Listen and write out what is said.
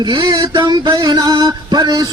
సంగీతం పైన.